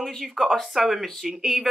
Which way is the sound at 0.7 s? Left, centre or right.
Centre.